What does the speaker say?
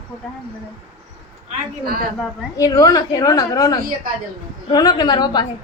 ફોટા હે ને બધા. તાર બાપા. એ રોનક હે, રોનક, રોનક. રોનક ને મારા પપ્પા હે.